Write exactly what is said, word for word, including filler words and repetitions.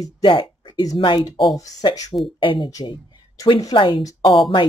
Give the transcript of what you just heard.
deck is made of sexual energy. Twin flames are made.